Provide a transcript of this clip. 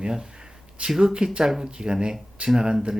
지극히 짧은 기간에 지나간다는.